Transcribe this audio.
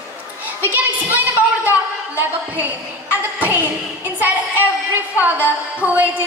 We can explain about the labor pain and the pain inside every father who waited.